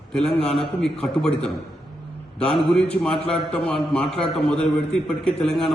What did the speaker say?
తెలంగాణకు మీ కట్టుబడితనం. దాని గురించి మాట్లాడటం మొదలు పెడితే ఇప్పటికే తెలంగాణ.